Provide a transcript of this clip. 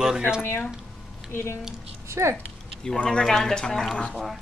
Load on your tongue. You eating? Sure. You want to load on your tongue now? Before.